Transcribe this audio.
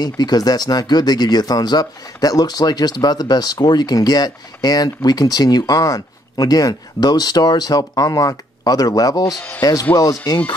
Because that's not good. They give you a thumbs up. That looks like just about the best score you can get, and we continue on. Again, those stars help unlock other levels as well as increase.